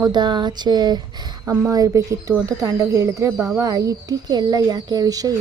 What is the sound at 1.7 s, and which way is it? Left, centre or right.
Speech, right.